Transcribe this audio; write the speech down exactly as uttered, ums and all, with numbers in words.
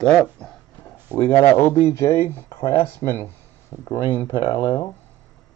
Up, we got our O B J Craftsman green parallel.